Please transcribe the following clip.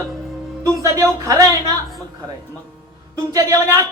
तुमचा देव खरा आहे ना? मग खरं आहे. मग तुमच्या देवाने.